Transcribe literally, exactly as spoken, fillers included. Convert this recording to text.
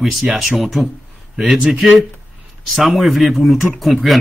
Apresyasyon tou. Sa vle di ke, sa mwen vle pou nou tout konprann.